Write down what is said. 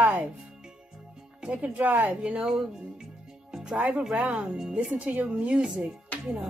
Take a drive, you know, drive around, listen to your music, you know.